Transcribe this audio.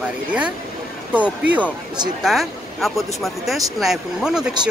Βαρύδια, το οποίο ζητά από τους μαθητές να έχουν μόνο δεξιότητες.